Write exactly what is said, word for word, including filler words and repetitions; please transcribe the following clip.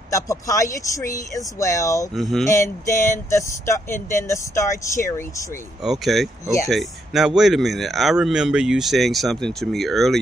The papaya tree as well, Mm-hmm. and then the star, and then the star cherry tree. Okay, okay. Yes. Now, wait a minute. I remember you saying something to me earlier.